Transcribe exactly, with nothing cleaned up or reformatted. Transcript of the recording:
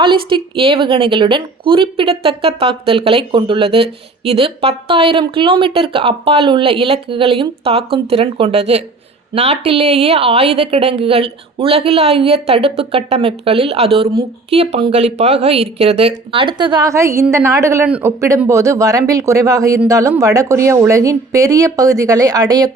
Ballistic ஏவுகணைகளுடன் குறிப்பிடத்தக்க தாக்குதல்களை கொண்டுள்ளது. இது பத்தாயிரம் கிலோமீட்டருக்கு அப்பால் உள்ள இலக்குகளையும் தாக்கும் திறன் கொண்டது. நாட்டிலேயே ஆயுத கிடங்குகள், உலகளாவிய தடுப்பு கட்டமைப்புகளில் அது ஒரு முக்கிய பங்களிப்பாக இருக்கிறது. அடுத்ததாக இந்த நாடுகளுடன் ஒப்பிடும்போது வரம்பில் குறைவாக இருந்தாலும் வடகொரியா உலகின் பெரிய பகுதிகளை அடைய.